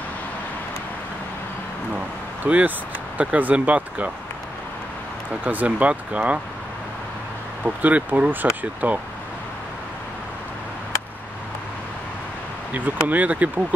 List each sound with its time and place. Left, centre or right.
2.4 s speech: right
5.4 s speech: right
7.6 s speech: right
13.1 s speech: right